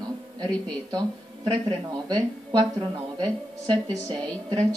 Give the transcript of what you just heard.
Ripeto, 339 49 76 3.